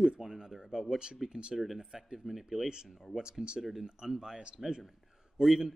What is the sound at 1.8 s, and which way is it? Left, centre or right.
Speech, centre.